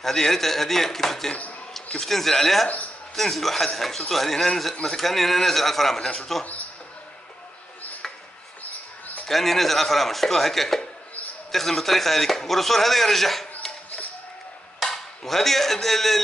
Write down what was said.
هذه كيف تنزل عليها تنزل وحدها، شفتوها؟ هذه هنا نزل مثلا كاني هنا نازل على الفرامل، شفتوها؟ كاني نازل على الفرامل، شفتوها هكاك تخدم بالطريقة هذيك، وال ressort هذا يرجعها. وهذه.